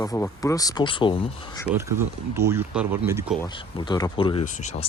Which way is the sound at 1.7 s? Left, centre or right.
Centre.